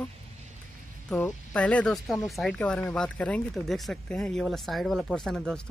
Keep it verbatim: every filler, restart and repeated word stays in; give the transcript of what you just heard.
तो पहले दोस्तों हम लोग साइड के बारे में बात करेंगे। तो देख सकते हैं ये वाला साइड वाला पोर्शन है दोस्तों।